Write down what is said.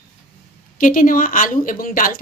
কেটে নেওয়া আলু এবং ডালটা।